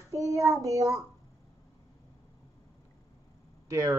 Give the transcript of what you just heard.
Forbort. Derek.